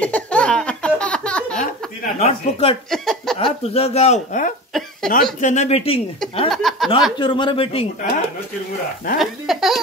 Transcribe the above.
Not फुकट. हा, तुझं गाव. नॉट चना भेटिंग, नॉट चुरमुरा भेटिंग.